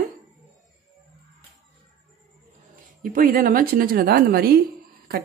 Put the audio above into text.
இப்போ இதை நம்ம சின்ன சின்னதாக இந்த மாதிரி கட்